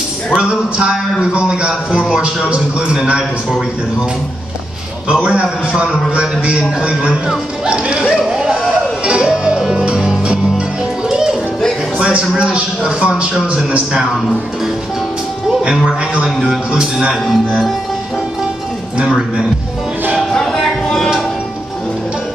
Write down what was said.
We're a little tired. We've only got 4 more shows, including tonight, before we get home. But we're having fun and we're glad to be in Cleveland. We've played some really fun shows in this town, and we're angling to include tonight in that memory bank.